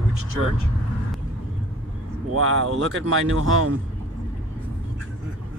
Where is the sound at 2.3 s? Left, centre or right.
Right.